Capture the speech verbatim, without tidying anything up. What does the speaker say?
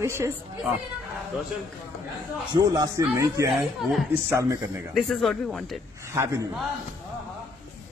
Wishes. हाँ, जो last year नहीं किया है वो इस साल में करने का। This is what we wanted. Happy new year.